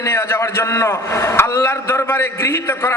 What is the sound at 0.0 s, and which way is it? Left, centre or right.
A man's voice, left.